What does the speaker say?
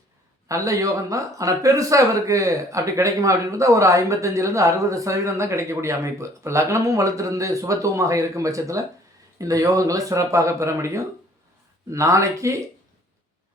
நல்ல யோகம்தான். ஆனால் பெருசாக இவருக்கு அப்படி கிடைக்குமா அப்படின்னு பார்த்தா ஒரு 55லேருந்து 60% தான் கிடைக்கக்கூடிய அமைப்பு. இப்போ லக்னமும் வலுத்திருந்து சுபத்துவமாக இருக்கும் பட்சத்தில் இந்த யோகங்களை சிறப்பாக பெற முடியும். நாளைக்கு.